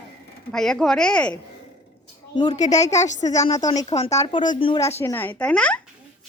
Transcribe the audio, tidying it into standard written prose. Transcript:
ভাইয়া ঘরে? নূরকে ডাইকে আসছে জানা তো অনেকক্ষণ, তারপরও নূর আসে নাই, তাই না?